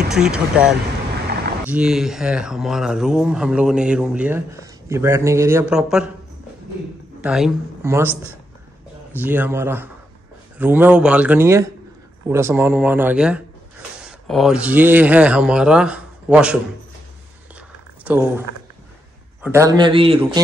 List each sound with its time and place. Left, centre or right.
0.1 s speech: centre
7.2 s speech: centre
9.2 s speech: centre
18.0 s speech: centre
19.4 s speech: centre